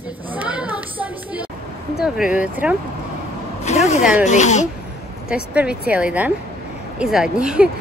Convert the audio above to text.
Dobro jutro. Drugi dan u Rigi, to jest prvi cijeli dan i zadnji.